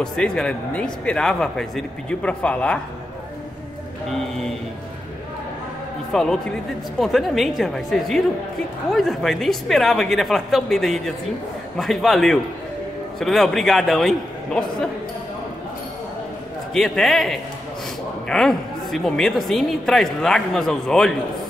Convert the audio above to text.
Vocês, galera, nem esperava, rapaz. Ele pediu pra falar e falou que ele espontaneamente, rapaz. Vocês viram? Que coisa, rapaz. Nem esperava que ele ia falar tão bem da gente assim, mas valeu. Seu Léo, obrigadão, hein? Nossa. Fiquei até... Esse momento assim me traz lágrimas aos olhos.